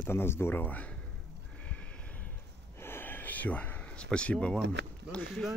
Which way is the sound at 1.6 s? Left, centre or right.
Left.